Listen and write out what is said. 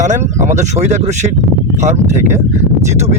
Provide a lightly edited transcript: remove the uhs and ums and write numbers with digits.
জানেন, আমাদের শহীদ এগ্রোসিড ফার্ম থেকে জিতু।